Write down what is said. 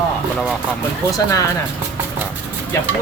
พรบคอม เหมือนโฆษณาน่ะ ครับ อย่าพูด